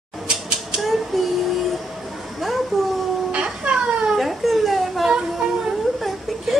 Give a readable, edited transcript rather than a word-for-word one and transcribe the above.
Puppy, Bubble, क्या कर रहा है बाबू?